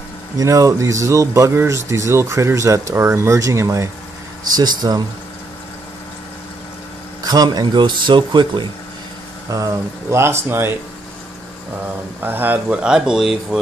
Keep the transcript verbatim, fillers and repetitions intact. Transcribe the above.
You know, these little buggers, these little critters that are emerging in my system come and go so quickly. Um, last night, um, I had what I believe was